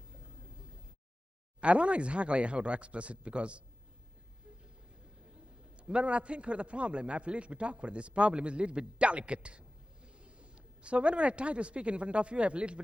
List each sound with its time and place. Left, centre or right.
1.6 s speech: right
5.2 s a man's voice: right